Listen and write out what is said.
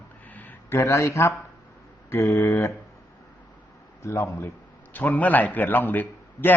เกิดอะไรครับ เกิด ล่องลึก ชนเมื่อไหร่เกิดล่องลึก แยก